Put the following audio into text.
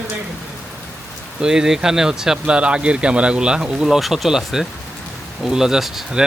তো এই যে এখানে হচ্ছে আপনার আগের ক্যামেরাগুলা, ওগুলাও সচল আছে, ওগুলা জাস্ট।